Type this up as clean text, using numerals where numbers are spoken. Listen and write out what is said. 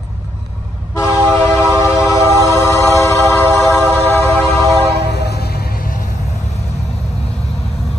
(no speech)